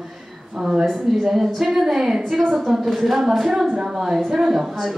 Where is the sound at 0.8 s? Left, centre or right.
Centre.